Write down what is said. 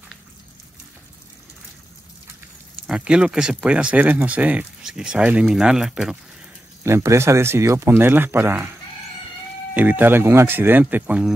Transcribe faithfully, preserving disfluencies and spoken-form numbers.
Aquí lo que se puede hacer es, no sé, quizá eliminarlas, pero la empresa decidió ponerlas para evitar algún accidente cuando